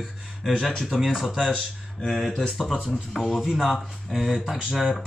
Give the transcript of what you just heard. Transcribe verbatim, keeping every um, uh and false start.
rzeczy, to mięso też, to jest sto procent wołowina, także.